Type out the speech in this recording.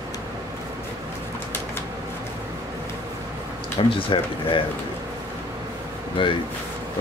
I'm just happy to have it. Like,